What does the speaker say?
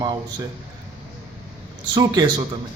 આવશે. શું કહેશો તમે?